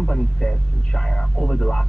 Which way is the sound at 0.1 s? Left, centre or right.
Centre.